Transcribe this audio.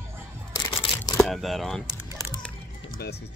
Add that on.